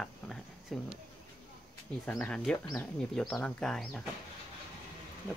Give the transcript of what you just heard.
กนะฮะซึ่ง มีสารอาหารเยอะนะมีประโยชน์ต่อร่างกายนะครับ แล้ว